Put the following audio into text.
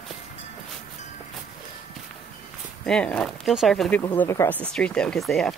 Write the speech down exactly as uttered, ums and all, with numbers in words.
Man, I feel sorry for the people who live across the street, though, because they have